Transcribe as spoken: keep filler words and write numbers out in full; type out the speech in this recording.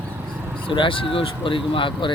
চুরাশি কোশ পরিক্রমা করে।